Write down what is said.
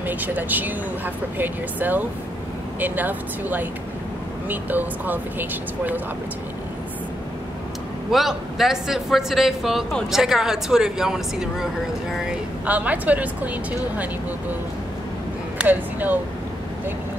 Make sure that you have prepared yourself enough to like meet those qualifications for those opportunities. Well, that's it for today, folks. Check out her Twitter if y'all want to see the real Hurley, all right? My Twitter's clean too, honey boo boo. Because, you know, they be